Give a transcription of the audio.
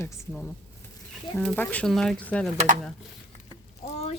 Onu. Ha, bak şunlar güzel Adalina. O.